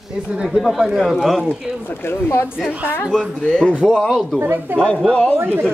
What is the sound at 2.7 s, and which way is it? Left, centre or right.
Speech, left.